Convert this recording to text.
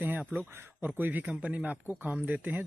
हैं आप लोग और कोई भी कंपनी में आपको काम देते हैं।